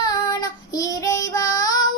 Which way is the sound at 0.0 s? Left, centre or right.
Centre.